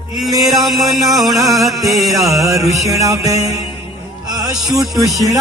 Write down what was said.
मेरा मनाउणा तेरा रुशणा बे आशु टुशणा।